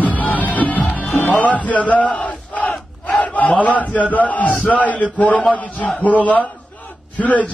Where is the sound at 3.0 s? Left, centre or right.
Left.